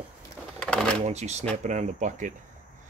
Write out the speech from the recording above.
And then once you snap it on the bucket,